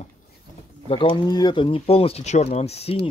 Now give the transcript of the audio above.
Так он не полностью черный, он синий.